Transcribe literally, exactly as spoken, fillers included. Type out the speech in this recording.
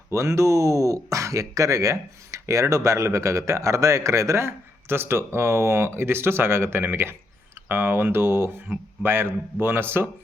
ಒಂದು ಎಕರೆಗೆ ಎರಡು ಬ್ಯಾರಲ್ ಬೇಕಾಗುತ್ತೆ. ಅರ್ಧ ಎಕರೆ ಇದ್ದರೆ ಜಸ್ಟು ಇದಿಷ್ಟು ಸಾಕಾಗುತ್ತೆ ನಿಮಗೆ. ಒಂದು ಬಾಯರ್ ಬೋನಸ್ಸು.